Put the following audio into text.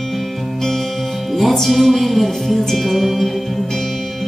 Net zo nowhere where I feel to go.